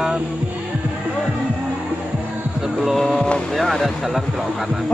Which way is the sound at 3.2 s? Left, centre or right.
Centre.